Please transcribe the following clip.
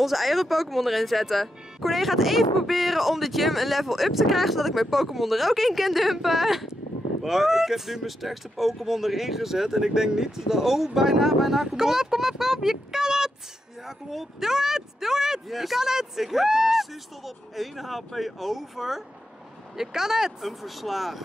Onze eigen Pokémon erin zetten. Corné gaat even proberen om de gym een level up te krijgen, zodat ik mijn Pokémon er ook in kan dumpen. Maar ik heb nu mijn sterkste Pokémon erin gezet en ik denk niet dat... Oh, bijna, bijna, kom op. Kom op, kom op, kom op, je kan het! Ja, kom op. Doe het, doe het, Yes. Je kan het! Ik heb precies tot op 1 HP over. Je kan het! Een verslagen.